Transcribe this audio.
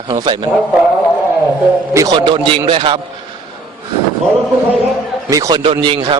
สงสัยมัน มีคนโดนยิงด้วยครับ มีคนโดนยิงครับ